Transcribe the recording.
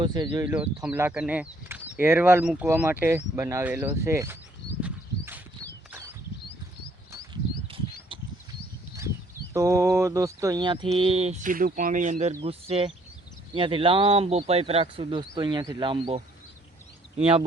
છે, જોઈ લો, થંભલા કને હેરવાલ મૂકવા માટે બનાવેલો છે. તો દોસ્તો, અહીંયાથી સીધું પાણી અંદર ઘૂસશે. અહીંયાથી લાંબો પાઇપ રાખશું દોસ્તો, અહીંયાથી લાંબો અહીંયા.